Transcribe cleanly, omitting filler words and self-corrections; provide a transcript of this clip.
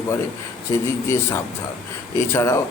পারে, সেদিক দিয়ে সাবধান। এছাড়াও।